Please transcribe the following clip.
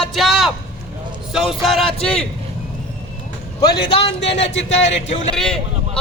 संसाराची बलिदान देण्याची तयारी ठेवली.